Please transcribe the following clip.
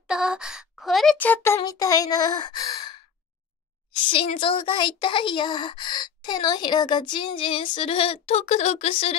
と壊れちゃったみたいな。心臓が痛いや、手のひらがジンジンする、ドクドクする。